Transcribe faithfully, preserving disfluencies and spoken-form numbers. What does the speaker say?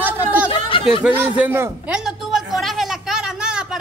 Te estoy diciendo. Él no tuvo el coraje, la cara, nada para.